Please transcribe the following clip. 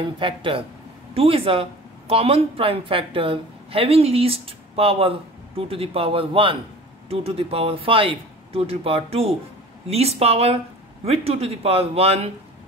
Factor. 2 is a common prime factor having least power 2 to the power 1, 2 to the power 5, 2 to the power 2. Least power with 2 to the power 1.